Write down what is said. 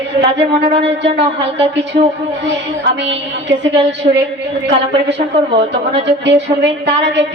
তাদের মনোরঞ্জনের জন্য হালকা কিছু আমি ক্লাসিক্যাল সুরে কালাম পরিবেশন করব, তো মনোযোগ দিয়ে শুনবেন। তার আগে।